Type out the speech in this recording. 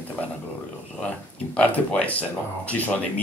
Vanaglorioso, eh? In parte può esserlo, No. Ci sono dei